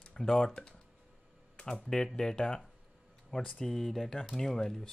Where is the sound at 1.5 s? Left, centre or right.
Left.